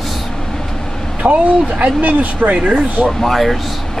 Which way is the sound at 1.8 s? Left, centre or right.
Right.